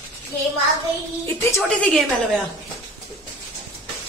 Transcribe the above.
Game आ गई। इतनी छोटी सी गेम है लव्या।